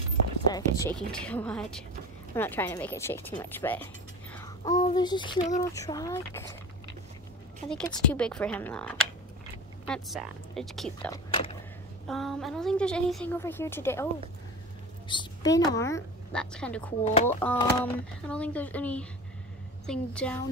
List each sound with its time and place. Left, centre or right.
0.5 s a woman's voice: centre
7.6 s a woman's voice: centre
11.1 s speech: centre
12.1 s a woman's voice: centre
15.0 s a woman's voice: centre